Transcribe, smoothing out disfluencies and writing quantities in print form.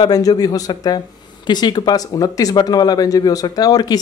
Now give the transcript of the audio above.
banjo भी हो सकता है, किसी के पास 29 बटन वाला बेंजो भी हो सकता है और किसी